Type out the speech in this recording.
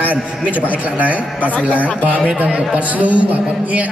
មានចង្វាក់អីខ្លះដែរបាទសីឡា? បាទមានទាំងបទស្លូបាទបទញាក់។